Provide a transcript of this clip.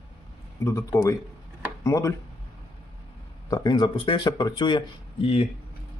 Додатковий модуль. Так, він запустився, працює і.